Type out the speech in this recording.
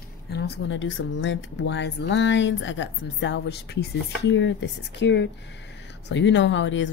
And I'm also going to do some lengthwise lines. I got some salvaged pieces here. This is cured. So you know how it is.